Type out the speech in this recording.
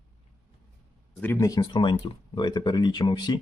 З дрібних інструментів давайте перелічимо всі.